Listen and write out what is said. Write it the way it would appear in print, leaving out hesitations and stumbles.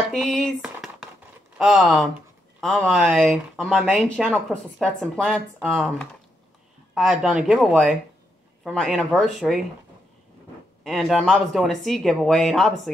These on my main channel, Crystals, Pets, and Plants, I had done a giveaway for my anniversary, and I was doing a seed giveaway, and obviously